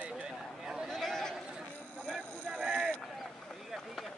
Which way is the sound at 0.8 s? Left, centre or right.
Centre.